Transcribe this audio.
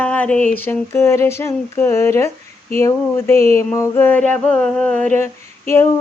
रे शंकर शंकर, येऊ दे मोगऱ्या बहर, येऊ.